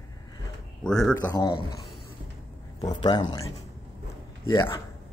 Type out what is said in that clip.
We're here at the home for family. Yeah.